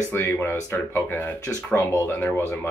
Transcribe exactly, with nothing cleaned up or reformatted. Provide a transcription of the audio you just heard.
Basically, when I started poking at it, it just crumbled and there wasn't much.